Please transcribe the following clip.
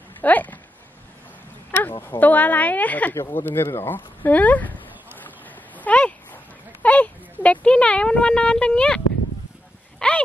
เฮ้ย อ้าวตัวอะไรเนี่ย ここで寝るの？ เฮ้ย เฮ้ย เด็กที่ไหนมันมานอนตรงเนี้ย。